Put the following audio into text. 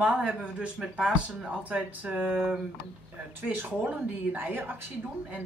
Normaal hebben we dus met Pasen altijd twee scholen die een eieractie doen. En